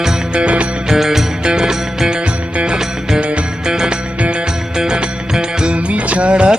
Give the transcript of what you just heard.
তুমি ছাড়া।